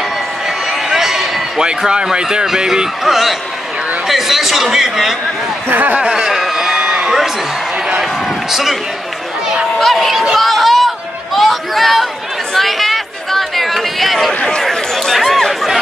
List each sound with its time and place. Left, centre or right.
0.8 s a sound: centre
2.2 s a man's voice: centre
5.7 s speech: right
5.9 s a sound: centre
8.0 s a man's voice: centre
9.8 s speech: centre
10.3 s chatter: centre
11.3 s a sound: centre
12.5 s chatter: centre